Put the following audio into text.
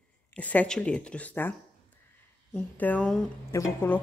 É 7 litros, tá? Então, eu vou colocar.